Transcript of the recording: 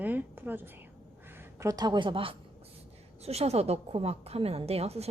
풀어주세요. 그렇다고 해서 막 쑤셔서 넣고 막 하면 안 돼요.